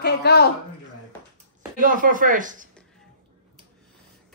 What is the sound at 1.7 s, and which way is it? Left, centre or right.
Speech, right.